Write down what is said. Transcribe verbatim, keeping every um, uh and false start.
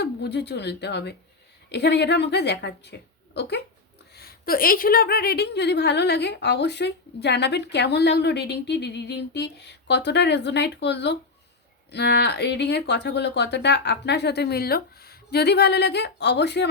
বুঝে চলতে হবে, এখানে যেটা আমাকে দেখাচ্ছে। ওকে, তো এই ছিল আপনার রিডিং। যদি ভালো লাগে অবশ্যই জানাবেন কেমন লাগলো রিডিংটি, রিডিংটি কতটা রেজোনাইট করলো, রিডিংয়ের কথাগুলো কতটা আপনার সাথে মিললো। যদি ভালো লাগে অবশ্যই।